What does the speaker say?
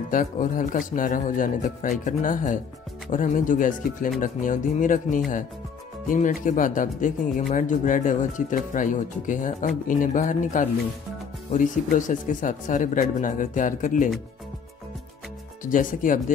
तक और हल्का सुनहरा हो जाने तक फ्राई करना है। और हमें जो गैस की फ्लेम रखनी है वो धीमी रखनी है। 3 मिनट के बाद आप देखेंगे कि हमारे जो ब्रेड है वो अच्छी तरह फ्राई हो चुके हैं। अब इन्हें बाहर निकाल लें और इसी प्रोसेस के साथ सारे ब्रेड बनाकर तैयार कर लें। तो जैसे कि आप